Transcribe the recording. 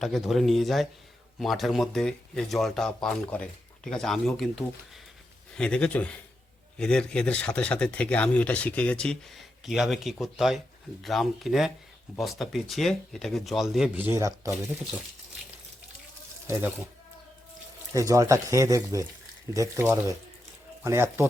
টাকে ধরে নিয়ে যায় মাঠের মধ্যে, এই জলটা পান করে, ঠিক আছে। আমিও কিন্তু এই দেখেছো, এদের এদের সাথে সাথে থেকে আমিও এটা শিখে গেছি কীভাবে কী করতে হয়। ড্রাম কিনে বস্তা পেঁচিয়ে এটাকে জল দিয়ে ভিজিয়ে রাখতে হবে, দেখেছো। এই দেখো, এই জলটা খেয়ে দেখবে, দেখতে পারবে, মানে এত।